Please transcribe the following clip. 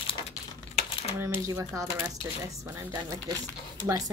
What I'm going to do with all the rest of this when I'm done with this lesson.